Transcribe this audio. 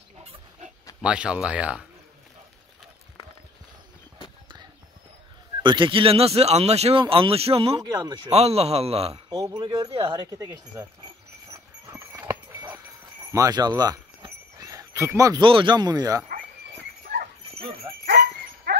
Maşallah ya. Ötekiyle nasıl anlaşıyor mu? Çok iyi anlaşıyor. Allah Allah. O bunu gördü ya, harekete geçti zaten. Maşallah. Tutmak zor hocam bunu ya.